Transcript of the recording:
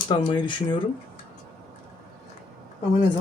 Almayı düşünüyorum. Ama ne zaman?